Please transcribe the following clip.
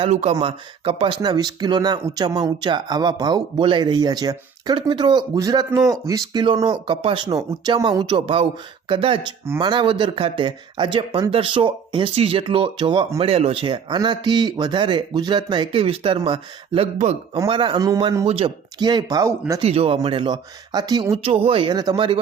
તાલુકામાં કપાસના 20 કિલોના ઊંચામાં ઊંચા આવા ભાવ બોલાઈ રહ્યા છે. ખેડૂત મિત્રો, ગુજરાતનો 20 કિલોનો કપાસનો ઊંચામાં ઊંચો ભાવ કદાચ માણાવદર ખાતે આજે 1580 જેટલો જોવા મળેલો છે. આનાથી વધારે ગુજરાતના એકેય વિસ્તારમાં લગભગ અમારા અનુમાન મુજબ ક્યાંય ભાવ નથી જોવા મળેલો. આથી ઊંચો હોય અને તમારી